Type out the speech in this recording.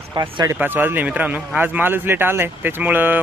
5, 5:30 वाजले मित्रांनो. आज मालच लेट आलाय, त्याच्यामुळं.